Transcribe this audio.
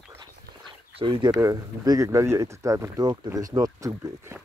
So you get a bigger gladiator type of dog that is not too big.